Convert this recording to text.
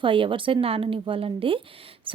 5 hours అయినా నాననివ్వాలండి.